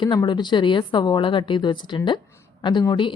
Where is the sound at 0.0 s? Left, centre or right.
Centre.